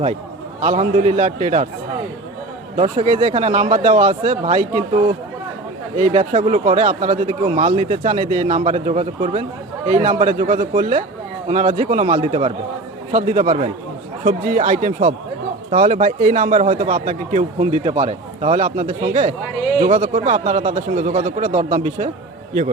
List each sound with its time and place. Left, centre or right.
0.6 s a man's voice: right
2.7 s a man's voice: right